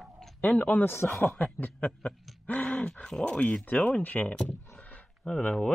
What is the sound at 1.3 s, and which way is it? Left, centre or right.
Speech, left.